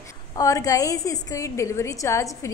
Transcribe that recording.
और गाइस इसकी delivery charge free.